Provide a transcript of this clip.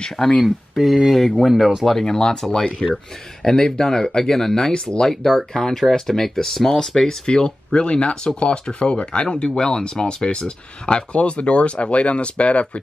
I mean, big windows letting in lots of light here. And they've done, again, a nice light-dark contrast to make this small space feel really not so claustrophobic. I don't do well in small spaces. I've closed the doors, I've laid on this bed, I've